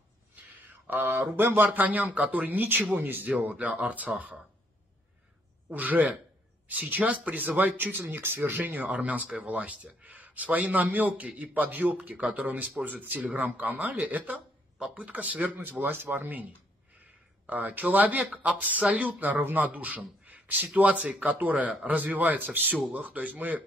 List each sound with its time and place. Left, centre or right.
0.8 s speech: right
5.7 s speech: right
17.5 s speech: right